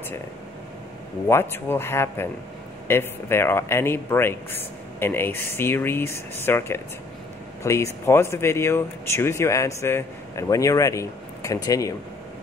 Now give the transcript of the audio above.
What will happen if there are any breaks in a series circuit? Please pause the video, choose your answer, and when you're ready, continue.